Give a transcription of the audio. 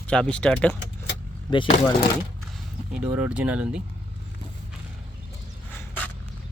చాబీ start, basic model ఇది. ఈ door original ఉంది.